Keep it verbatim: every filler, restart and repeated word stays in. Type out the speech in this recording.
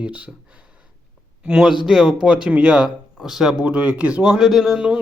Можливо, потім я ще буду якісь огляди на.